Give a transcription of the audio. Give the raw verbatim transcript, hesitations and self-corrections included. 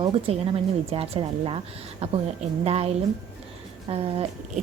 Vlog ചെയ്യണമെന്ന് വിചാരിച്ചതല്ല. അപ്പോൾ എന്തായാലും.